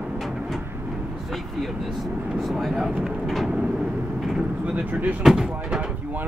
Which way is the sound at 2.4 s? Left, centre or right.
Centre.